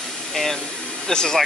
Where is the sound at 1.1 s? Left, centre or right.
Centre.